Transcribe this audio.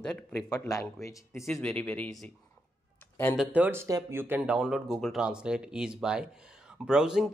That preferred language. This is very, very easy. And the third step you can download Google Translate is by browsing.